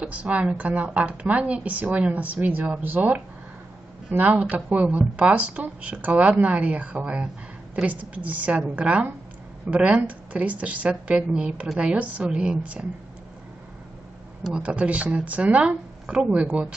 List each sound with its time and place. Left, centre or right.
0.0 s speech: centre
14.6 s speech: centre